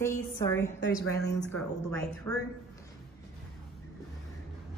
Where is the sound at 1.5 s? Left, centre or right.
Centre.